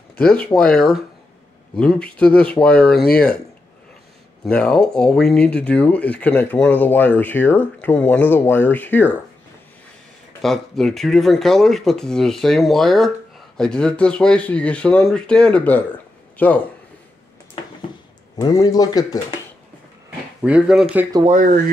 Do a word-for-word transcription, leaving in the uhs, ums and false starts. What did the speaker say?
This wire loops to this wire in the end. Now, all we need to do is connect one of the wires here to one of the wires here. That, they're two different colors, but they're the same wire. I did it this way so you guys can understand it better. So, when we look at this, we are gonna take the wire here.